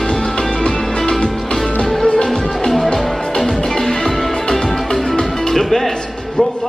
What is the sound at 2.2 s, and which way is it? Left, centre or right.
Music, centre.